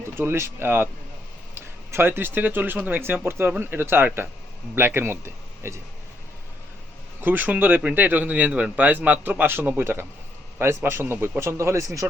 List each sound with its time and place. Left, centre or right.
0.2 s a man's voice: right
7.2 s a man's voice: right